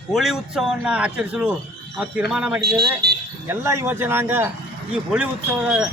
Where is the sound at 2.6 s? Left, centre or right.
Right.